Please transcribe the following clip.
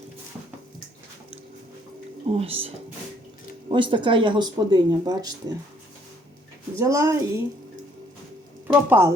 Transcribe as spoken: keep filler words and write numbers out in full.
Ось. Ось така я господиня, бачите. Взяла і пропала.